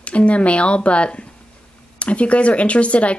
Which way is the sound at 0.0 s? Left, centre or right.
Left.